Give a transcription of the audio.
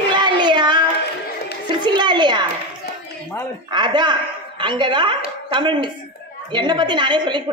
இல்லையா? சிரிச்சிங்களா இல்லையா? அதான் அங்கதான் தமிழ் மிஸ். என்னை பத்தி நானே சொல்லி.